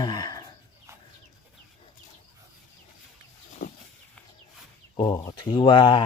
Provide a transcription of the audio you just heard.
ก็ถือว่า